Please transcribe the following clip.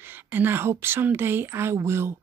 And I hope someday I will.